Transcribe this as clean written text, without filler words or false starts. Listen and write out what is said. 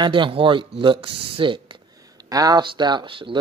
Brandon Hoyt looks sick. Al Stauch